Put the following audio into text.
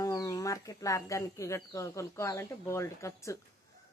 మార్కెట్లో ఆర్గానిక్ కొనుక్కోవాలంటే బోల్డ్ ఖర్చు.